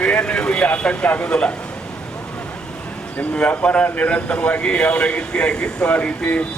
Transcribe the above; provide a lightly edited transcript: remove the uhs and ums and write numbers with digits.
ಏನು ಇಲ್ಲಿ ಆತಂಕ ಆಗೋದಿಲ್ಲ. ನಿಮ್ಮ ವ್ಯಾಪಾರ ನಿರಂತರವಾಗಿ ಯಾವ ರೀತಿಯಾಗಿತ್ತು ಆ ರೀತಿ.